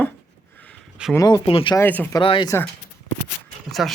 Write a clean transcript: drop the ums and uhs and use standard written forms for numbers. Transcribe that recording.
Що воно, виходить, впирається. Оця.